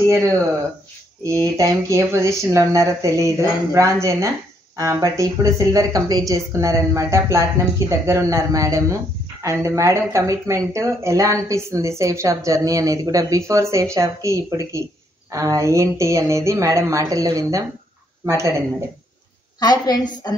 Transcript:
Year ఈ టైంకి ఏ పొజిషన్లో ఉన్నారో తెలియదు, బ్రాంజ్ అయినా, బట్ ఇప్పుడు సిల్వర్ కంప్లీట్ చేసుకున్నారనమాట. ప్లాటినంకి దగ్గర ఉన్నారు madam. And madam commitment ఎలా అనిపిస్తుంది safe shop journey అనేది కూడా, బిఫోర్ సేఫ్ షాప్కి ఇప్పటికి ఏంటి అనేది మేడం మాటల్లో విందాం. మాట్లాడండి madam. Hi friends.